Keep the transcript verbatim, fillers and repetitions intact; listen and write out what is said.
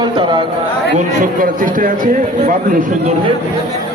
তারা গোল শোধ করার চেষ্টায় আছে। বাবলু সুন্দর হেড।